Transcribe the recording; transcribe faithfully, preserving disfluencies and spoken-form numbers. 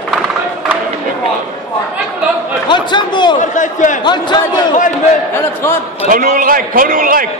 Hold tempo! Hold tempo! Han er træt! Kom nu, Ulrik! Kom nu, Ulrik!